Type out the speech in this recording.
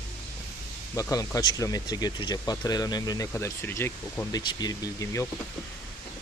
Bakalım kaç kilometre götürecek. Bataryaların ömrü ne kadar sürecek? O konuda hiçbir bilgim yok.